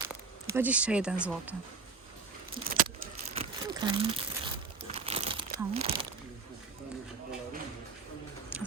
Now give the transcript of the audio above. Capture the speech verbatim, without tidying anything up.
dwadzieścia jeden złotych. Okej. O.